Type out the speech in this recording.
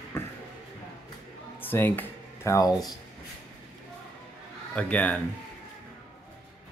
Sink, towels. Again.